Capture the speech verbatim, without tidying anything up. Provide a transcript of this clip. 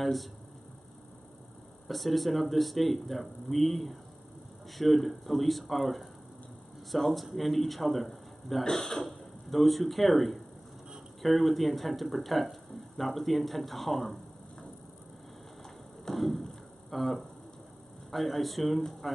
As a citizen of this state, that we should police ourselves and each other, that those who carry, carry with the intent to protect, not with the intent to harm. Uh, I, I soon, I.